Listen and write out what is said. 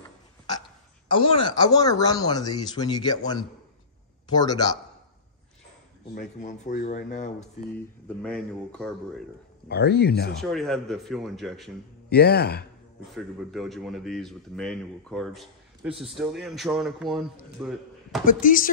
I wanna run one of these when you get one ported up. We're making one for you right now with the manual carburetor. Are you now? Since you already have the fuel injection. Yeah. We figured we'd build you one of these with the manual carbs. This is still the Mtronic one, but... But these